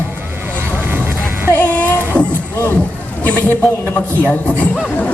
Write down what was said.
ตัวเอง ที่ไม่ใช่บุ้งนะมาเขียน